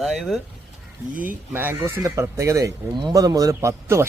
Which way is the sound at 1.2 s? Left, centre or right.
Right.